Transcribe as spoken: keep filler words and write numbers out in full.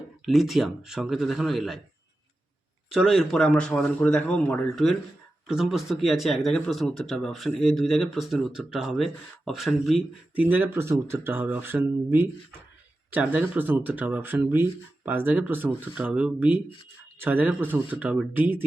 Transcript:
Lithium, সংকেত দেখানো LI. চলো, এরপরে আমরা সমাধান করে দেখাবো মডেল টুয়েলভ। প্রথম প্রশ্ন কি আছে? এক দাগের প্রশ্নের উত্তরটা হবে অপশান এ, দুই দাগের প্রশ্নের উত্তরটা হবে অপশান বি, তিন দাগের প্রশ্নের উত্তরটা হবে অপশান বি, চার দাগের প্রশ্নের উত্তরটা হবে অপশান বি, পাঁচ দাগের প্রশ্নের উত্তরটা হবে বি, ছয় দাগের প্রশ্নের উত্তরটা হবে ডি।